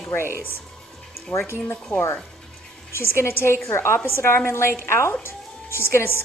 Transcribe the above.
Raise, working the core. She's going to take her opposite arm and leg out. She's going to